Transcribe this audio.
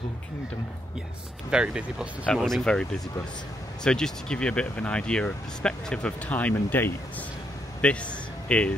Kingdom. Yes, very busy bus this morning. That was a very busy bus. So just to give you a bit of an idea of perspective of time and dates, this is